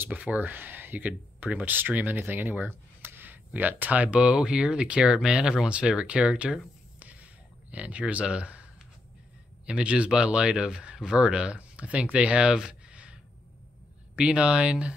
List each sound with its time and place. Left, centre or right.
0.1 s speech: right
7.0 s whispering: right
7.7 s speech: right
9.7 s speech: centre